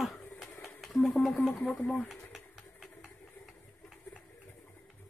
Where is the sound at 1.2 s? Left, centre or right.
Centre.